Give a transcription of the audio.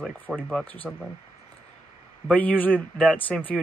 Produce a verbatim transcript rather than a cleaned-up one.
Like forty bucks or something. But usually that same fee.